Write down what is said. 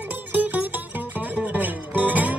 (no speech)